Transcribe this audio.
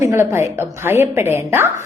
നിങ്ങൾ ഭയപ്പെടേണ്ട.